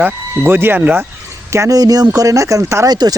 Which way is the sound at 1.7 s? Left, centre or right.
Right.